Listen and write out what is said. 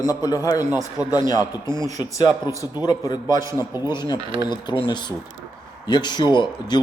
Наполягаю на складанні акту, тому що ця процедура передбачена положенням про електронний суд. Якщо